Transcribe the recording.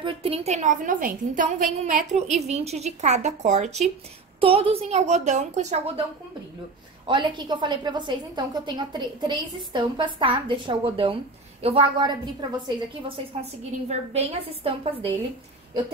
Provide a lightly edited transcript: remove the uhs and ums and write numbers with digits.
Por R$ 39,90. Então, vem 1,20 m de cada corte, todos em algodão, com esse algodão com brilho. Olha aqui que eu falei pra vocês, então, que eu tenho três estampas, tá? Deste algodão. Eu vou agora abrir pra vocês aqui, vocês conseguirem ver bem as estampas dele.